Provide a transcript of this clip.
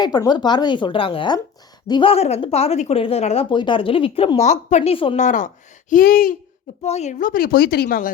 பண்ணும்போது பார்வதி சொல்கிறாங்க, திவாகர் வந்து பார்வதி கூட இருந்ததுனால தான் போயிட்டாருன்னு சொல்லி விக்ரம் மார்க் பண்ணி சொன்னாராம். ஏய் எப்பா எவ்வளோ பெரிய பொய் தெரியுமாங்க.